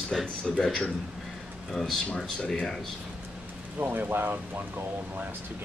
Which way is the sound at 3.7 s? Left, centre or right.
Right.